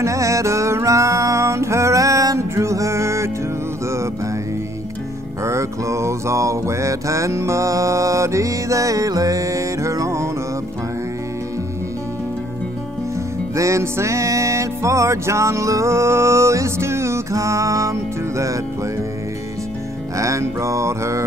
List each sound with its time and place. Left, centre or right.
0.0 s music: right
5.4 s music: right
13.6 s music: right
20.2 s mantra: right